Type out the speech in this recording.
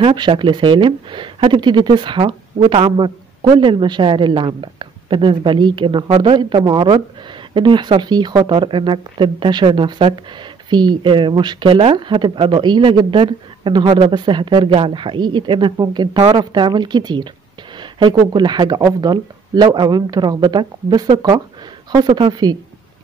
بشكل سالم. هتبتدي تصحى وتعمق كل المشاعر اللي عندك. بالنسبة ليك النهاردة انت معرض انه يحصل فيه خطر انك تنتشر نفسك في مشكلة هتبقى ضئيلة جدا النهاردة، بس هترجع لحقيقة انك ممكن تعرف تعمل كتير. هيكون كل حاجة أفضل لو قاومت رغبتك بثقة، خاصة في.